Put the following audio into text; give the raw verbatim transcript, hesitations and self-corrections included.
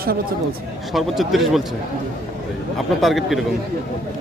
সর্বোচ্চ বলছে। সর্বোচ্চ তিরিশ বলছে। আপনার টার্গেট কিরকম?